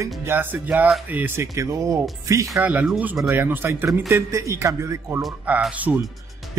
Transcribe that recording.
Ya se quedó fija la luz, ¿verdad? Ya no está intermitente y cambió de color a azul.